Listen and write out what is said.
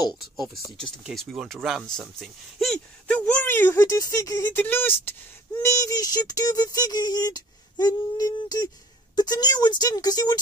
Obviously, just in case we want to ram something. Hey, the Warrior had a figurehead, the last Navy ship to have a figurehead, but the new ones didn't because they wanted.